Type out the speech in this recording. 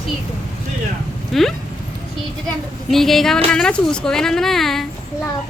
నీకేం కావాలి నందనా? చూసుకోవే నందనా.